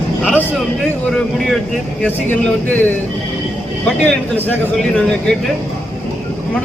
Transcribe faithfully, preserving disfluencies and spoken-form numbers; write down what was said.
அரசு வந்து ஒரு முடிவெடுத்து எஸ்சிகளை வந்து பட்டியல் இனத்தில் சேர்க்க சொல்லி நாங்கள் கேட்டு. மனு.